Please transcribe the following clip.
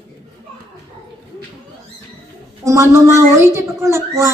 Omanóma voi jepe ko la kóa.